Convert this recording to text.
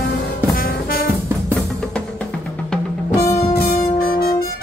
(no speech)